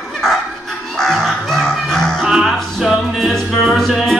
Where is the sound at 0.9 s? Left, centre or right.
Centre.